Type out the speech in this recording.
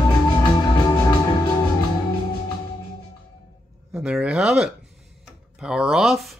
And there you have it. Power off.